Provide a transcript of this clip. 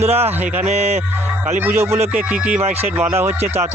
বন্ধুরা, এখানে কালী পুজো উপলক্ষে কী কী মাইক সেট বাঁধা হচ্ছে তা।